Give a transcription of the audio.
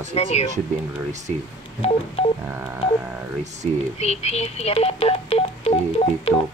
It should be in receive. Receive. CTCF. T2.